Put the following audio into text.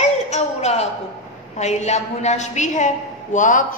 الأوراق. هاي اللام هنا شبيها؟ واضحة.